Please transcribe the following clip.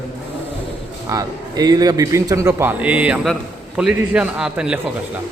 আর এই লেখা বিপিন চন্দ্র পাল, এই আমরা পলিটিশিয়ান আর তাই লেখক আসলা।